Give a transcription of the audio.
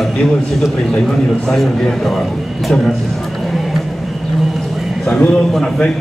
Del 131 aniversario del Día del Trabajo. Muchas gracias. Saludos con afecto.